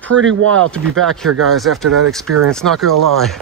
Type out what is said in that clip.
Pretty wild to be back here, guys, after that experience, not gonna lie.